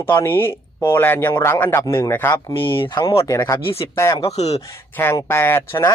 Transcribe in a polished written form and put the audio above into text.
ตอนนี้โปแลนด์ยังรั้งอันดับ1นะครับ มีทั้งหมดเนี่ยนะครับ 20 แต้มก็คือแข่ง 8 ชนะ